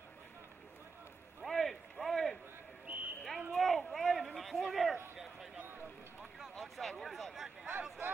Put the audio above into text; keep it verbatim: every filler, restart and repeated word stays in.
Ryan, Ryan, down low, Ryan in the corner. Outside, outside.